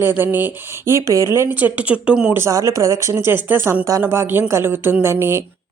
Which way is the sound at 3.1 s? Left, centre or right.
Right.